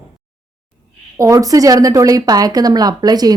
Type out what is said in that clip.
Oats ചേർന്നിട്ടുള്ള ഈ pack നമ്മൾ അപ്ലൈ.